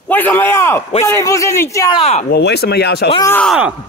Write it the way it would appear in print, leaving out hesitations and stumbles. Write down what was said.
为什么要？这里不是你家啦！我为什么要小心？啊！